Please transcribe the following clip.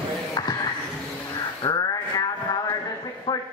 Right now, Tyler is at 6.